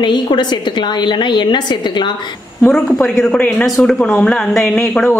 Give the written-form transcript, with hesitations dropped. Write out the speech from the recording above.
நெய் கூட சேர்த்துக்கலாம், இல்லைன்னா எண்ணெய் சேர்த்துக்கலாம். முறுக்கு பொரிக்கிறது கூட எண்ணெய் சூடு பண்ணுவோம்ல, அந்த எண்ணெயை கூட.